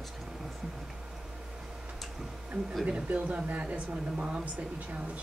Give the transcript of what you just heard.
That's kind of what I think. I'm going to build on that as one of the moms that you challenged.